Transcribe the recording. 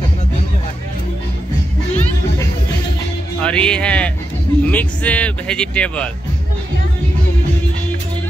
और ये है मिक्स वेजिटेबल।